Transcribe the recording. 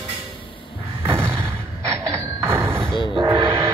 Boom.